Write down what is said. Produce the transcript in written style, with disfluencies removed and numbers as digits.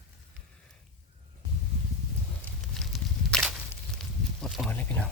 อ่อนๆเลยพี่น้อง